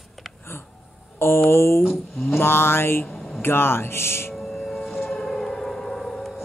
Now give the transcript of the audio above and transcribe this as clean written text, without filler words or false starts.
Oh my gosh.